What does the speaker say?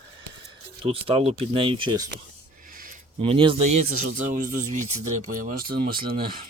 Тут стало під нею чисто. Ну, мені здається, що це ось до звідси дрипає. Бачите, масляне.